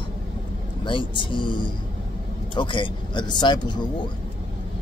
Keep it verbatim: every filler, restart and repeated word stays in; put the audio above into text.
nineteen. Okay, a disciple's reward.